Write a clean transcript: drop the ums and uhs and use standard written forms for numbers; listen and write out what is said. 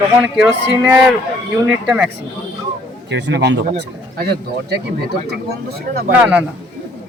তখন কেরোসিনের ইউনিটটা ম্যাক্সিমাম। কেরোসিনের গন্ধ পাচ্ছেন? আচ্ছা, দরজা কি ভেতর থেকে বন্ধ ছিল না? না না না।